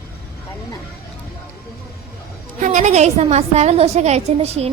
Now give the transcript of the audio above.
അങ്ങനെ ഗൈസ്, മസാല ദോശ കഴിച്ചതിന്റെ ക്ഷീണം.